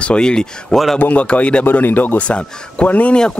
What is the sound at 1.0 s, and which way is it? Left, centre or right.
Speech, left.